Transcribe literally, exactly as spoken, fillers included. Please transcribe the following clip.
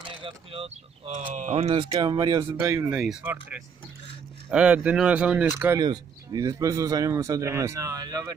Megaflood o Aún nos quedan varios Beyblades. Fortress. Ahora tenemos a un Scalios y después usaremos otra más. Eh, no, el Over.